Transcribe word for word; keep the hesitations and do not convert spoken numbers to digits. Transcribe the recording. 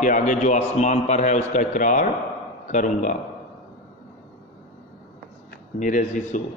के आगे जो आसमान पर है उसका इकरार करूंगा। मेरे अजीज़ों।